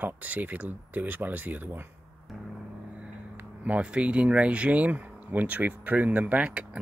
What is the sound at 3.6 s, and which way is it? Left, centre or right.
Speech, centre.